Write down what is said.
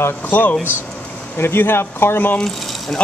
Cloves, and if you have cardamom and